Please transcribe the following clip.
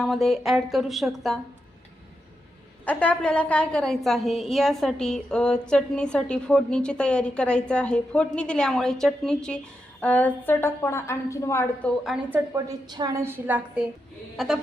यामध्ये ॲड करू शकता. आता आपल्याला काय करायचं आहे, यासाठी चटणीसाठी फोडणीची तयारी करायची आहे. फोडणी दिल्यामुळे चटणीची चटकपणा आणखीन वाढतो आणि चटपटीत छान अशी लागते. आता.